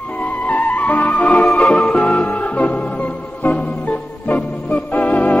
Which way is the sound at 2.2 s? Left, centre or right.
Left.